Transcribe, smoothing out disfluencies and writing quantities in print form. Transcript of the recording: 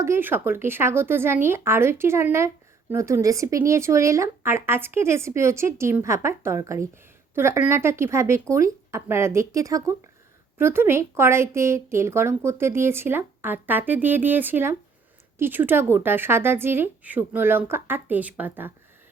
সকলকে স্বাগত জানিয়ে আরও একটি রান্নার নতুন রেসিপি নিয়ে চলে এলাম। আর আজকের রেসিপি হচ্ছে ডিম ভাপার তরকারি। তো রান্নাটা কিভাবে করি আপনারা দেখতে থাকুন। প্রথমে কড়াইতে তেল গরম করতে দিয়েছিলাম, আর তাতে দিয়ে দিয়েছিলাম কিছুটা গোটা সাদা জিরে, শুকনো লঙ্কা আর তেজপাতা।